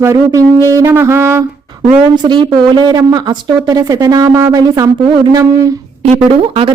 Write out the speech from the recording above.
స్వరూపిణ్యై నమః. ఓం శ్రీ పోలేరమ్మ అష్టోత్తర శతనామావళి సంపూర్ణం. ఇప్పుడు.